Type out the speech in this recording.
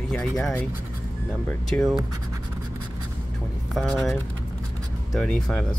Ay, ay, ay. Number 2, 25, 35. That's